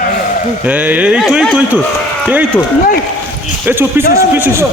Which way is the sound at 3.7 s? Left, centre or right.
Right.